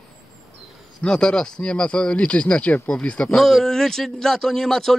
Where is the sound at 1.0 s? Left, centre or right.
Centre.